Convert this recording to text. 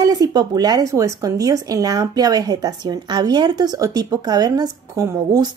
Y populares o escondidos en la amplia vegetación, abiertos o tipo cavernas, como gusten.